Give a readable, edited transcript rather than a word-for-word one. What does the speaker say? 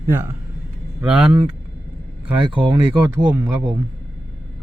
เนี่ย ร้าน ขายของนี่ก็ท่วมครับผม